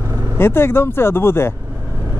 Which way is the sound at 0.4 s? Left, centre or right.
Left.